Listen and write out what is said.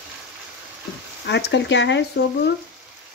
आजकल क्या है, सब।